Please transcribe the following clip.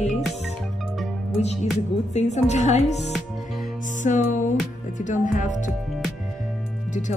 Which is a good thing sometimes, so that you don't have to do.